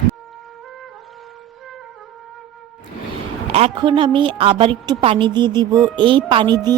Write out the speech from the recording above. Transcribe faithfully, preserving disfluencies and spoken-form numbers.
এখন আমি আবার একটু পানি দিয়ে দিব। এই পানি দিয়ে।